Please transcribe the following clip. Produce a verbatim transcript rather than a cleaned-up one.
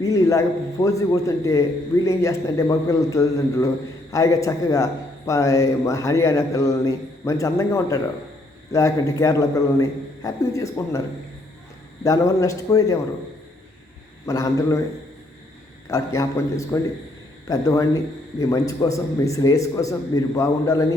వీళ్ళు ఇలాగ ఫోజు కొడుతుంటే వీళ్ళు ఏం చేస్తున్నారంటే మగపిల్లల తల్లిదండ్రులు హాయిగా చక్కగా హర్యానా పిల్లల్ని మంచి అందంగా ఉంటారు, లేకుంటే కేరళ పిల్లల్ని హ్యాపీగా చేసుకుంటున్నారు. దానివల్ల నష్టపోయేది ఎవరు? మన ఆంధ్రలో. కాబట్టి జ్ఞాపకం చేసుకోండి, పెద్దవాడిని మీ మంచి కోసం, మీ శ్రేయస్సు కోసం, మీరు బాగుండాలని.